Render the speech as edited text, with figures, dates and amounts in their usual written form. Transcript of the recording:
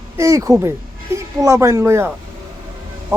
এই ক্ষোভে এই পোলাপাইন লইয়া।